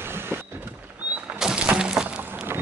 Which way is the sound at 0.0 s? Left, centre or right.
Right.